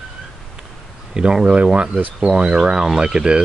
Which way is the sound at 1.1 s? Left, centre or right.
Right.